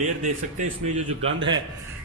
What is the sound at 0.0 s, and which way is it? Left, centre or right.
Speech, right.